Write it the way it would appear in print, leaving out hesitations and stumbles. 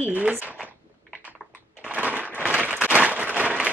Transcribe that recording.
These.